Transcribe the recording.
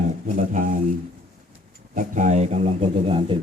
ท่านประธาน ทักทายกำลังพลทหารเสร็จ